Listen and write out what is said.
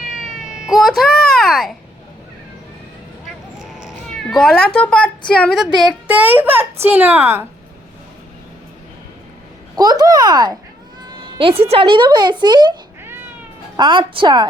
কোথায়? গলা তো পাচ্ছি, আমি তো দেখতেই পাচ্ছি না। কোথায়? এসি চালিয়ে দেবো? এসি? আচ্ছা।